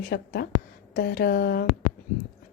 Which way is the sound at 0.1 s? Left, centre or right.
Left.